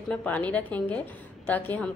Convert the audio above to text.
में पानी रखेंगे ताकि हम।